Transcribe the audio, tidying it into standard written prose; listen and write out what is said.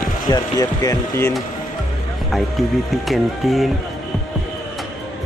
CRPF canteen, ITBP canteen.